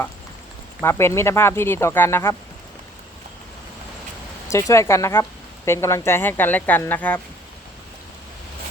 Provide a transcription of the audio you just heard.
มาเป็นมิตรภาพที่ดีต่อกันนะครับ ช่วยๆกันนะครับ เป็นกำลังใจให้กันและกันนะครับ